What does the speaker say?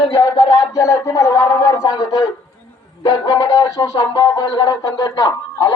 घ्यायचा रात गेलाय, तुम्हाला वारंवार सांगतोय. त्याचप्रमाणे शिवशंभा बैलगाडा संघटना.